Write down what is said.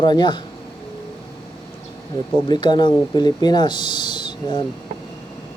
Niya. Republika ng Pilipinas. Yan.